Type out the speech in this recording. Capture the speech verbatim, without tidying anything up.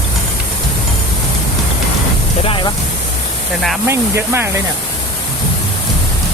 จะได้ปะ แต่น้ำแม่งเยอะมากเลยเนี่ย